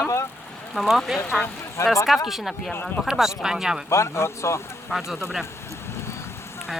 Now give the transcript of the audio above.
Mamo, teraz kawki się napijemy albo herbatki może. Wspaniałe. O co? Bardzo dobre.